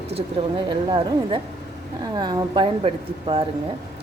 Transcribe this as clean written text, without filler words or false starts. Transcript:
வச்சுருக்கிறவங்க எல்லோரும் இதை பயன்படுத்தி பாருங்கள்.